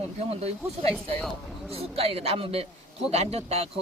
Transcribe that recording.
병원도 호수가 있어요. 호숫가에 그 나무 거기 앉았다.